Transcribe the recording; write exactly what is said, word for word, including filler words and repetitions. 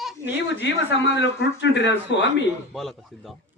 నీవు జీవ సమాధిలో కూర్చుంటిరా స్వామి? బాలక సిద్ధ.